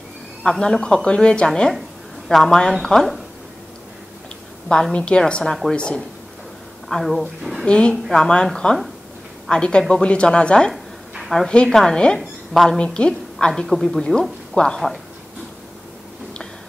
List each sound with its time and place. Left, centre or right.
0.4 s speech: centre
1.5 s speech: centre
4.9 s speech: left
5.4 s speech: centre
5.8 s speech: centre
6.9 s speech: centre
7.6 s speech: centre
9.5 s speech: centre
10.7 s a sound: centre
11.4 s a woman's voice: centre
13.7 s speech: centre